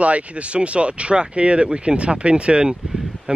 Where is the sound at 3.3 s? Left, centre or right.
Right.